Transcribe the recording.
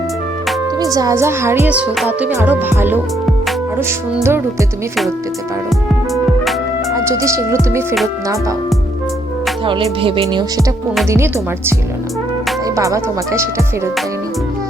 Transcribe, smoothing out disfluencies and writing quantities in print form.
তুমি যা যা হারিয়েছো তা তুমি আরও ভালো, আরও সুন্দর রূপে তুমি ফেরত পেতে পারো। আর যদি সেগুলো তুমি ফেরত না পাও, তাহলে ভেবে নিও সেটা কোনোদিনই তোমার ছিল না, তাই বাবা তোমাকে সেটা ফেরত দেয়নি।